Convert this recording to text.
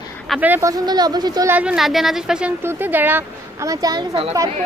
আপনাদের পছন্দ হলে অবশ্যই চলে আসবেন নাদিয়া নাজিস ফ্যাশন 2-তে। যারা আমার চ্যানেলটি সাবস্ক্রাইব।